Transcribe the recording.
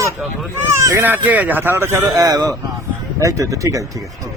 এখানে আটকে গেছে, থালাটা ছাড়ো। হ্যাঁ বাবা, এই তো, ঠিক আছে, ঠিক আছে, ঠিক আছে।